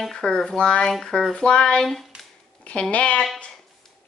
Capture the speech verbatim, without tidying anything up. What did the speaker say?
Curve line, curve line, connect.